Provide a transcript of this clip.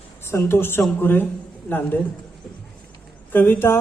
Santosh चमकुरे, Nanded. Kavita.